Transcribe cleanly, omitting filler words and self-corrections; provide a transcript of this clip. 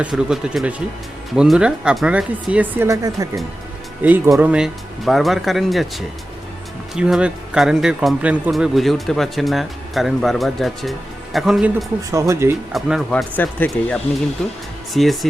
শুরু করতে চলেছি। বন্ধুরা, আপনারা কি সিএসসি এলাকায় থাকেন? এই গরমে বারবার কারেন্ট যাচ্ছে, কিভাবে কারেন্টের কমপ্লেন করবে বুঝে উঠতে পারছেন না, কারেন্ট বারবার যাচ্ছে। এখন কিন্তু খুব সহজেই আপনার হোয়াটসঅ্যাপ থেকেই আপনি কিন্তু সিএসসি।